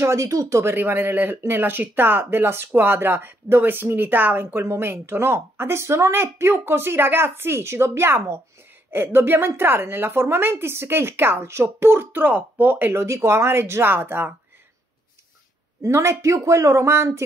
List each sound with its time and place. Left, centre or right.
0.0 s speech: right
12.9 s speech: right
15.8 s speech: right